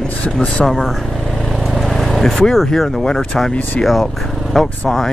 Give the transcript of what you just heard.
In the summer. If we were here in the wintertime, you'd see elk. Elk sign.